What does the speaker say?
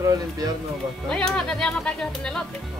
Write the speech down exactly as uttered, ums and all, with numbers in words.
El invierno bastante. Oye, ojalá que te llama acá que en elote.